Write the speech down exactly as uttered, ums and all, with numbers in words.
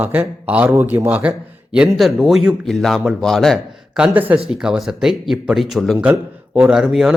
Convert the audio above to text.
ஆரோக்கியமாக எந்த நோயும் இல்லாமல் வாழ கந்தசஷ்டி கவசத்தை இப்படி சொல்லுங்கள். ஒரு அருமையான.